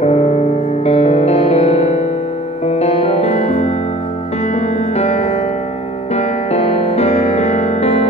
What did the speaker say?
(no speech)